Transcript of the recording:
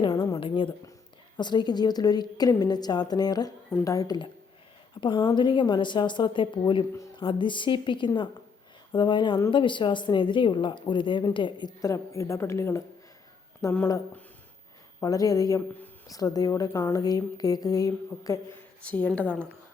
മടങ്ങിയത്. ആ സ്ത്രീക്ക് ജീവിതത്തിൽ ഒരിക്കലും പിന്നെ ചാത്തനേറ് ഉണ്ടായിട്ടില്ല. അപ്പോൾ ആധുനിക മനഃശാസ്ത്രത്തെ പോലും അതിശയിപ്പിക്കുന്ന അഥവാ അന്ധവിശ്വാസത്തിനെതിരെയുള്ള ഗുരുദേവന്റെ ഇത്തരം ഇടപെടലുകൾ നമ്മൾ വളരെയധികം ശ്രദ്ധയോടെ കാണുകയും കേൾക്കുകയും ഒക്കെ ചെയ്യേണ്ടതാണ്.